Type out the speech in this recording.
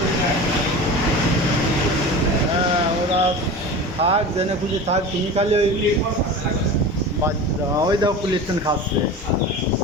হ্যাঁ, ওরা থাক, জেনে খুঁজে থাক, তুমি খালি ওই বাড়িতে যাও। ওই দেখো পুলিশ খাচ্ছে।